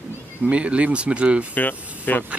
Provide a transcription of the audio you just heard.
Lebensmittel